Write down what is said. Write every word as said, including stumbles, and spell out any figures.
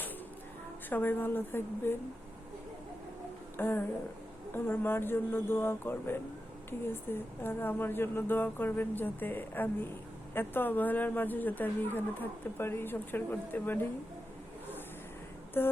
সবাই ভালো থাকবেন আর আমার মার জন্য দোয়া করবেন, ঠিক আছে? আর আমার জন্য দোয়া করবেন যাতে আমি এত অবহেলার মাঝে যাতে আমি এখানে থাকতে পারি, সংসার করতে পারি। তো।